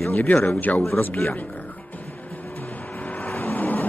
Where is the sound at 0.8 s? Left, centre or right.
Left.